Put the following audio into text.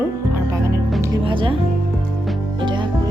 আর বাগানের কুন্দলি ভাজা এটা।